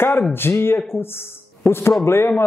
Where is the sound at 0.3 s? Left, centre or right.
Left.